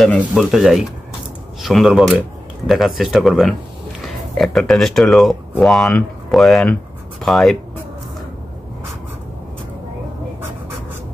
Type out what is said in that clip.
আমি বলতে যাই, সুন্দরভাবে দেখার চেষ্টা করবেন। একটা ট্রানজিস্টর হলো 1.5।